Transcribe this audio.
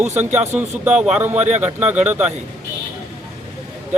बहुसंख्य असून सुद्धा वारंवार या घटना घडत आहे.